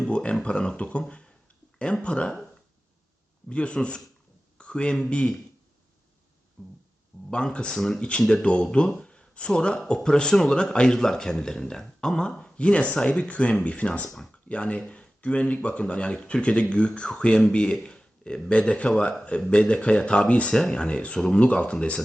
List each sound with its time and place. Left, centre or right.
0.0 s speech: left
3.5 s speech: left
6.6 s music: centre
7.3 s speech: centre
20.6 s speech: centre
20.8 s speech: left